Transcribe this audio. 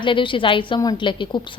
आदल्या दिवशी जायचं म्हटलं की खूप.